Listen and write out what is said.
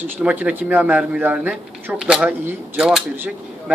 Basınçlı makine kimya mermilerine çok daha iyi cevap verecek.